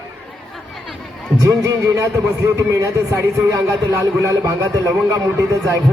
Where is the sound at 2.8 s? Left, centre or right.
Right.